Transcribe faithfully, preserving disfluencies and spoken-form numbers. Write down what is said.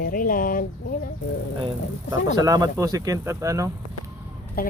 Maryland. Yun ah. Ayun. Papasalamat po si Kent at ano.